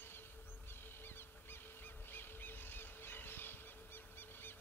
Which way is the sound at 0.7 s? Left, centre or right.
Left.